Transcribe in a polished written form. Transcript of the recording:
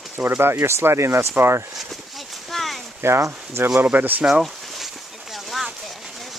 So what about your sledding thus far? It's fun. Yeah? Is there a little bit of snow? It's a lot bit.